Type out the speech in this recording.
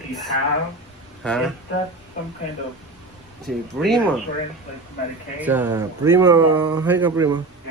You have Ha? Is that some kind of Si Primo. Insurance like Medicaid? Sa Primo. Hi ka, Primo.